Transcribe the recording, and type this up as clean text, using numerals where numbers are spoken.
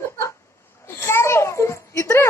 ഇത്രേ.